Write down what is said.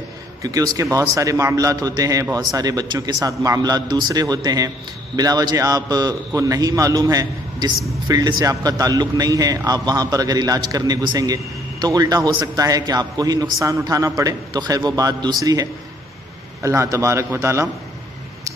क्योंकि उसके बहुत सारे मामलात होते हैं, बहुत सारे बच्चों के साथ मामलात दूसरे होते हैं। बिला वजह आपको नहीं मालूम है, जिस फील्ड से आपका ताल्लुक़ नहीं है, आप वहाँ पर अगर इलाज करने घुसेंगे तो उल्टा हो सकता है कि आपको ही नुकसान उठाना पड़े। तो खैर वो बात दूसरी है। अल्लाह तबारक व तआला।